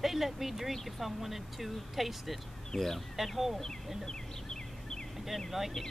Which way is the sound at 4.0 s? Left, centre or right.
Centre.